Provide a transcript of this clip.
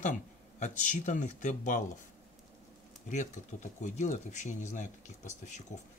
Отсчитанных Т-баллов. Редко кто такое делает, вообще я не знаю таких поставщиков.